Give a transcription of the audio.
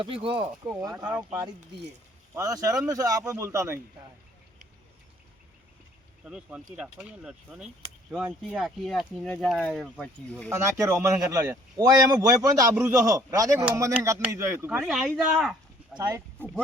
Go. કો તારો પાડી જ દઈએ. પાછા શરમ ને આપણે બોલતા નહીં. તમે શાંતિ રાખો યાર, લડશો નહીં. શાંતિ રાખી રાખીને જાય પછી હવે. અને આ કે રોમન હંગાત લડ્યા. ઓય, એમાં ભોય પણ તો આબરૂ જો હો. રાધે રોમન હંગાત નહીં જોઈએ તું. ખાલી આવી જા. સાહેબ.